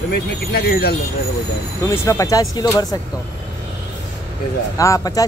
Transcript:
तो मैं इसमें कितना केजी डाल सकता बोलता हूँ? तुम इसमें 50 किलो भर सकते हो। हाँ, 50।